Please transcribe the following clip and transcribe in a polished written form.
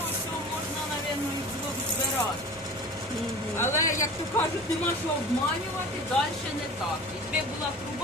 Що можна, мабуть, і було б збирати. Але, як то кажуть, нема що обманювати, далі не так. Якби була труба,